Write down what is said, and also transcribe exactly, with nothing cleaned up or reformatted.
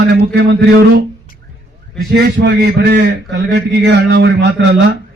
ಮಾನ್ಯ ಮುಖ್ಯಮಂತ್ರಿಯವರು ವಿಶೇಷವಾಗಿ ಬರೇ ಕಲಘಟಗಿಗೆ, ಅಳ್ನಾವರಿಗೆ ಮಾತ್ರ ಅಲ್ಲ.